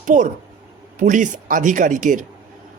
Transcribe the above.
Police আধিকারিকের।